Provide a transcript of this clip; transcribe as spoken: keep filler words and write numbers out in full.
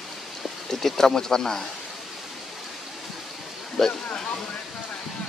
តិចទៀតត្រឹមមួយសវណ្ណាដេក។